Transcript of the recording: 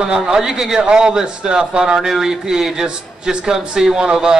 You can get all this stuff on our new EP. Just come see one of us.